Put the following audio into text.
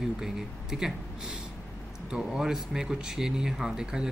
View कहेंगे, ठीक है। तो और इसमें कुछ ये नहीं है। हाँ, देखा जाए।